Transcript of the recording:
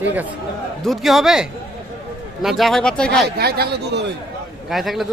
ঠিক আছে। দুধ কি হবে না যা হয় বাচ্চাই খায়? গায়ে থাকলে দুধ হবে। গায়ে থাকলে।